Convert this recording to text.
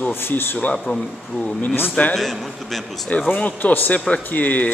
Ofício lá para o Ministério. Muito bem, muito bem postado. E vamos torcer para que